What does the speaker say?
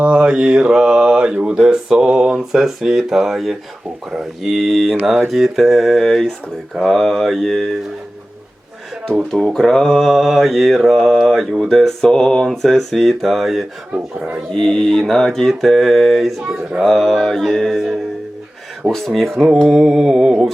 Краї раю, де сонце світає, Україна дітей скликає. Тут у краї раю, де сонце світає, Україна дітей збирає. Усміхнувся.